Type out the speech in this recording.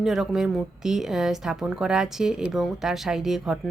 রকমের মূর্তি স্থাপন করা আছে এবং তার সাইডে ঘটনা।